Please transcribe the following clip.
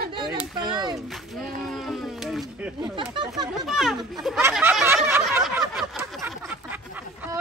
Thank you. Thank you.